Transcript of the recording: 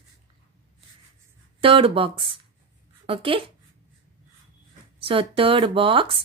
Third box. Okay, so third box.